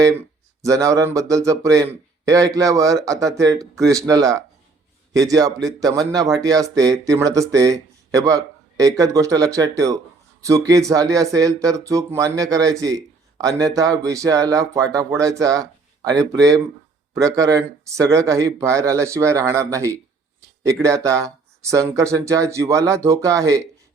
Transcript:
प्रेम, जनावरांबद्दलचं प्रेम हे ऐकल्यावर आता थेट कृष्णाला हे जी आपली तमन्ना भाटिया असते ती म्हणत असते, हे बघ, एकच गोष्ट लक्षात ठेव, चुकी झाली असेल तर चूक मान्य करायची, अन्यथा विषयाला फाटा फोडायचा आणि प्रेम प्रकरण सगळं काही बाहेर आल्याशिवाय राहणार नाही. इकडे आता संकर्षणच्या जीवाला धोका आहे.